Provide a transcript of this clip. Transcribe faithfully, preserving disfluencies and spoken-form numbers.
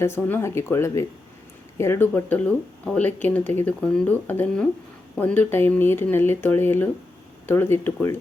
ರಸವನ್ನು ಹಾಕಿಕೊಳ್ಳಬೇಕು. ಎರಡು ಬಟ್ಟಲು ಅವಲಕ್ಕಿಯನ್ನು ತೆಗೆದುಕೊಂಡು ಅದನ್ನು ಒಂದು ಟೈಮ್ ನೀರಿನಲ್ಲಿ ತೊಳೆಯಲು ತೊಳೆದಿಟ್ಟುಕೊಳ್ಳಿ.